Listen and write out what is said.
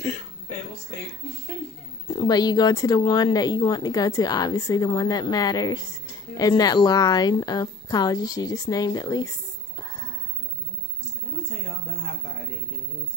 Fayetteville State. But you go to the one that you want to go to, obviously the one that matters. In that line of colleges you just named, at least. Let me tell y'all about how I thought I didn't get in.